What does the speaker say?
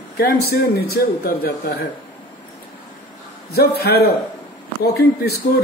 Cam से नीचे उतर जाता है। जब firer cocking piece को